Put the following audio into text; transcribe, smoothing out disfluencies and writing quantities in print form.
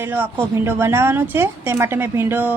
આખો ભીંડો બનાવવાનો છે, તે માટે મેં ભીંડો.